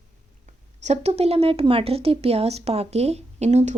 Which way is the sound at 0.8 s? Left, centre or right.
Right.